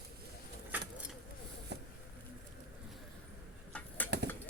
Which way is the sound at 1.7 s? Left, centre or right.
Right.